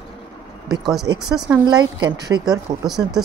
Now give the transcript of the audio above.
because excess sunlight can trigger photosynthesis.